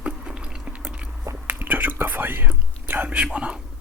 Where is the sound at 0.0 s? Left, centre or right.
Centre.